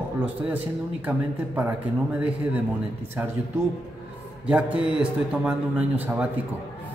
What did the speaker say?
Lo estoy haciendo únicamente para que no me deje de monetizar YouTube, ya que estoy tomando un año sabático.